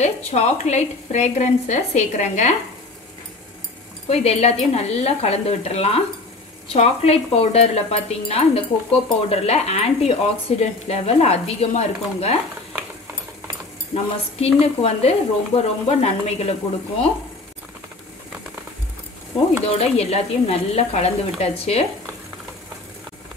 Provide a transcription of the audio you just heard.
Chocolate ஃப்ரேக்ரன்ஸை சேர்க்குறேங்க. இப்போ இது எல்லாத்தையும் நல்லா கலந்து விட்டுறலாம். சாக்லேட் பவுடரில் பார்த்தீங்கன்னா இந்த கொக்கோ பவுடரில் anti accident level அதிகமாக இருக்குங்க. நம்ம ஸ்கின்னுக்கு வந்து ரொம்ப ரொம்ப நன்மைகளை கொடுக்கும். இப்போ இதோட எல்லாத்தையும் நல்லா கலந்து விட்டாச்சு.